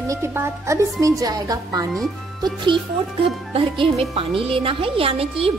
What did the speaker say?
के बाद अब इसमें जाएगा पानी। तो 3/4 कप भर के हमें पानी लेना है, यानी कि।